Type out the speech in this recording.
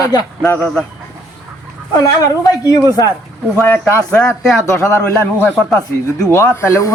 না যা যা। না, আমার উপায় কি হবো স্যার? উপায় একটা আছে, টেহা 10,000 হইলে আমি উপায় করতাছি, যদি ও তাহলে।